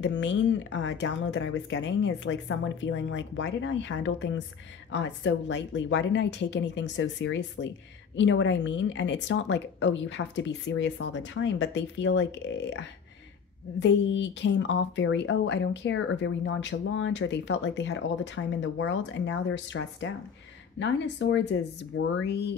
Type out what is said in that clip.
The main download that I was getting is like someone feeling like, why did I handle things so lightly? Why didn't I take anything so seriously? You know what I mean? And it's not like, oh, you have to be serious all the time, but they feel like they came off very, oh, I don't care, or very nonchalant, or they felt like they had all the time in the world, and now they're stressed out. Nine of Swords is worry.